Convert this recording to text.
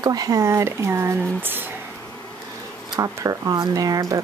Go ahead and pop her on there, but